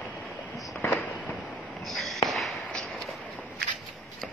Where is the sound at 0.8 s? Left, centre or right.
Left.